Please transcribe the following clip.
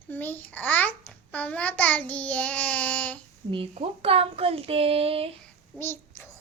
मी आज मम्मा आली आहे. मी खूप काम करते. मी.